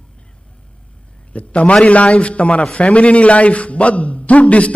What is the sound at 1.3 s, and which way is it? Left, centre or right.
A man's voice, left.